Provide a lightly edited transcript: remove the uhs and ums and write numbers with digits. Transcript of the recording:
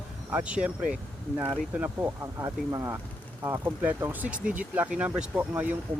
At syempre, narito na po ang ating mga kompletong 6-digit lucky numbers po ngayong